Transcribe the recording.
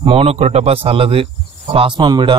Monocrotophos அல்லது பாஸ்மாமிடான்.